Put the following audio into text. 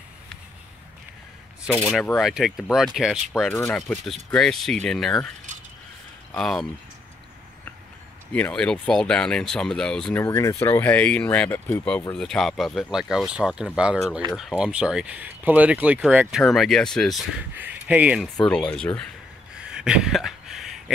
So whenever I take the broadcast spreader and I put this grass seed in there, you know, it'll fall down in some of those. And then we're going to throw hay and rabbit poop over the top of it, like I was talking about earlier. Oh, I'm sorry. Politically correct term, I guess, is hay and fertilizer.